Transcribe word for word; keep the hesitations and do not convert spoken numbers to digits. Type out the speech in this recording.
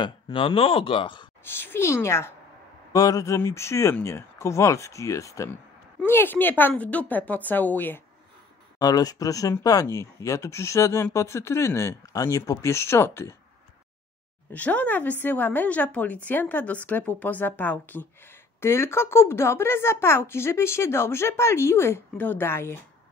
Na nogach. Świnia. Bardzo mi przyjemnie, Kowalski jestem. Niech mnie pan w dupę pocałuje. Ależ proszę pani, ja tu przyszedłem po cytryny, a nie po pieszczoty. Żona wysyła męża policjanta do sklepu po zapałki. Tylko kup dobre zapałki, żeby się dobrze paliły, dodaje.